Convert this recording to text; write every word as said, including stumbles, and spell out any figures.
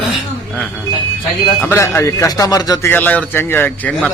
ಹಾ, ಹಾ. ಆಮೇಲೆ ಈ ಕಸ್ಟಮರ್ ಜೊತೆಗೆಲ್ಲ ಇವ್ರು ಚೆಂಗ್ ಹೆಂಗ್.